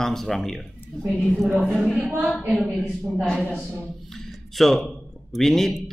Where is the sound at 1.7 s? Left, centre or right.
Centre.